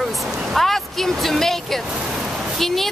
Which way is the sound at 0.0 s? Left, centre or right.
Centre.